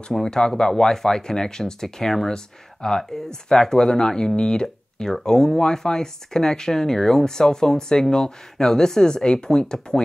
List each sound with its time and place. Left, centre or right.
0.2 s speech: centre